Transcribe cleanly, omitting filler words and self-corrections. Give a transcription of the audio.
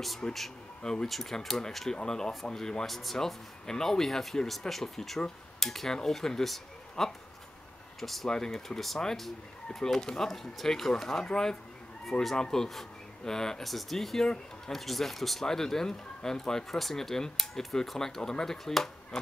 Switch, which you can turn actually on and off on the device itself. And now we have here the special feature. You can open this up, just sliding it to the side. It will open up. You take your hard drive, for example, SSD here, and you just have to slide it in, and by pressing it in, it will connect automatically. And